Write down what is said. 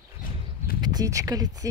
Птичка летит.